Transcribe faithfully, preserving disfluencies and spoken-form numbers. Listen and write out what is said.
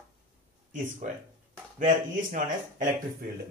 E square, where E is known as electric field.